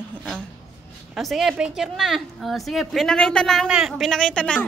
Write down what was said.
Ah. Oh, sige, picture na. Oh, sige, Pinakita lang na. Pinakita lang.